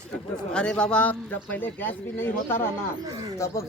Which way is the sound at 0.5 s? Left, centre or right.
Centre.